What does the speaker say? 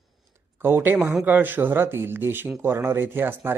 कवठे महांकाळ शहरातील देशिंग कॉर्नर येथे असणाऱ्या.